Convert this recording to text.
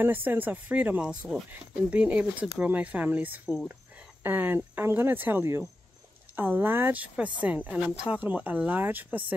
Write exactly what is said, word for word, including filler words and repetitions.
And a sense of freedom also in being able to grow my family's food. And I'm gonna tell you, a large percent, and I'm talking about a large percent.